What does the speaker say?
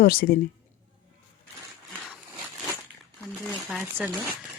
ತೋರಿಸಿದ್ದೀನಿ. ಒಂದು ಪಾರ್ಸಲ್ಲು.